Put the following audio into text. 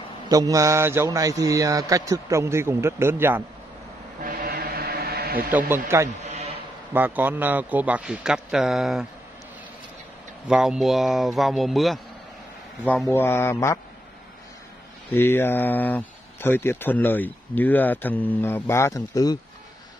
Trồng dâu này thì cách thức trồng thì cũng rất đơn giản. Trồng bằng cành, bà con cô bác cứ cắt vào mùa mưa, vào mùa mát thì thời tiết thuận lợi như tháng 3, tháng 4.